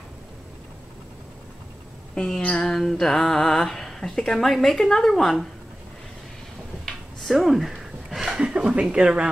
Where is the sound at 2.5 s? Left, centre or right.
Centre.